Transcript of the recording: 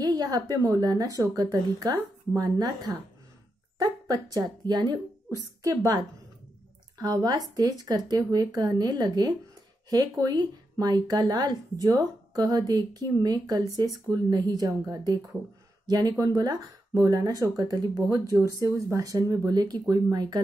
ये यहाँ पे मौलाना शौकत अली का मानना था। तत्पश्चात यानी उसके बाद आवाज तेज करते हुए कहने लगे, है कोई माई का लाल जो कह दे कि मैं कल से स्कूल नहीं जाऊंगा। देखो, यानी कौन बोला? मौलाना शौकत अली बहुत जोर से उस भाषण में बोले कि कोई माई का।